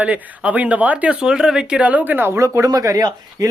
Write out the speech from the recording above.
அவ இந்த வார்த்தையை சொல்ற வைக்கிற அளவுக்கு நான் அவ்வளவு கொடுமைக்காரியா?